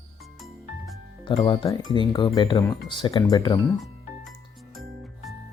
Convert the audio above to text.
తర్వాత ఇది ఇంకో bedroom, second bedroom.